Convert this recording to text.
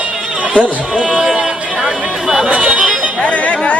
ಏನು?